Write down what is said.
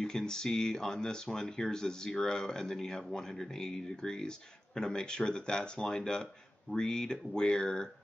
You can see on this one, here's a 0, and then you have 180 degrees. We're going to make sure that that's lined up. Read where.